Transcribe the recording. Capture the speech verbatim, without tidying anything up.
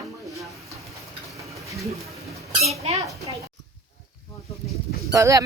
เสร็จแล้วไก่ ก็เอื้อ